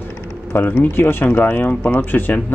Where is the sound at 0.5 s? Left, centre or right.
Left.